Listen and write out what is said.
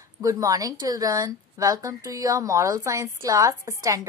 Good morning children. Welcome to your moral science class, standard.